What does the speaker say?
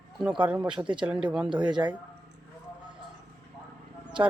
কোনো কারণবশত চ্যানেলটি বন্ধ হয়ে যায়। 4।